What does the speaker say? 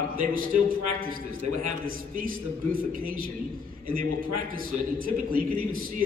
They will still practice this. They will have this Feast of Booth occasion, and they will practice it. And typically, you can even see